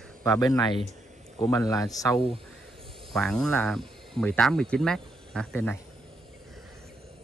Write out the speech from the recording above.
Và bên này của mình là sâu khoảng là 18-19 mét bên này.